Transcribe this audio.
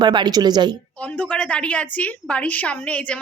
এবার বাড়ি চলে যাই। অন্ধকারে দাঁড়িয়ে আছি বাড়ির সামনে, এই যে।